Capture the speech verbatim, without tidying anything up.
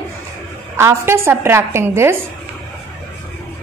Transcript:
After subtracting this,